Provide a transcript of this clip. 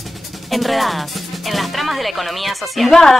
Enredadas, en las tramas de la economía social. Privada.